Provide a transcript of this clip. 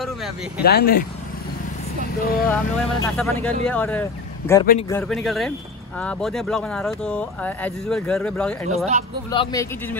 मैं अभी। जाने दे। तो हम लोगों ने मतलब नाश्ता पानी कर लिया और घर पे निकल रहे हैं। बहुत दिन ब्लॉग बना रहा हूँ, तो एज यूजुअल घर पे ब्लॉग एंड होगा। आपको ब्लॉग में एक ही चीज।